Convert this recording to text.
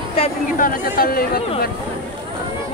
Tapi kita aja tali batu-batu.